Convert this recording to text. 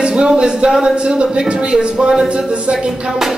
His will is done until the victory is won, until the second coming.